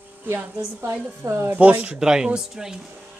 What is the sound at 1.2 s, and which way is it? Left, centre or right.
Speech, right.